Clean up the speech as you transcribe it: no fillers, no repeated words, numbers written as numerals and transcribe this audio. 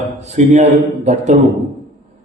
Senior ডাক্তারবাবু।